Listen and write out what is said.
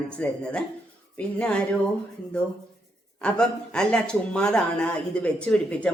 കാണിച്ചു തരുന്നത്. പിന്നെ ആരോ എന്തോ അപ്പം അല്ല ചുമ്മാതാണ് ഇത് വെച്ച് പിടിപ്പിച്ച.